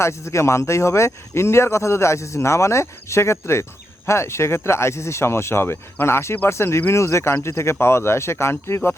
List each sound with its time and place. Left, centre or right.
0.0 s speech: left